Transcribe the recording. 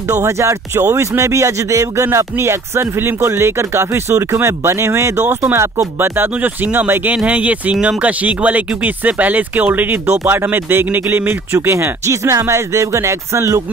2024 में भी अजय देवगन अपनी एक्शन फिल्म को लेकर काफी सुर्खियों में बने हुए हैं। दोस्तों मैं आपको बता दूं जो सिंघम अगेन है ये सिंघम का सीक्वल है, क्योंकि इससे पहले इसके ऑलरेडी दो पार्ट हमें देखने के लिए मिल चुके हैं, जिसमें हमें अजय देवगन एक्शन लुक।